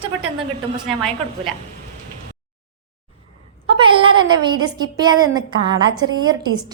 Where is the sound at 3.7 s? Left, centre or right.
Centre.